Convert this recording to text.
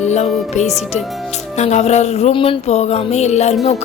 நல்லா பேசிட்டு நாங்கள் அவரவர் ரூமுன்னு போகாமல் எல்லாருமே.